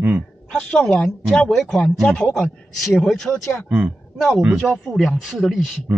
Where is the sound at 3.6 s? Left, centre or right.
Right.